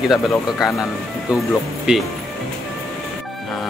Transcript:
Kita belok ke kanan, itu Blok B. Nah,